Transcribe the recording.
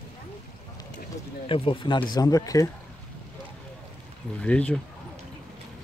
Eu vou finalizando aqui o vídeo.